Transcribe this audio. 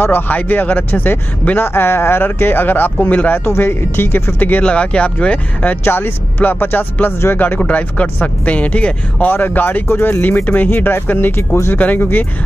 और हाईवे अगर अच्छे से बिना एरर के अगर आपको मिल रहा है तो फिर ठीक है, फिफ्थ गियर लगा के आप जो है 40-50 प्लस जो है गाड़ी को ड्राइव कर सकते हैं, ठीक है। और गाड़ी को जो है लिमिट में ही ड्राइव करने की कोशिश करें, क्योंकि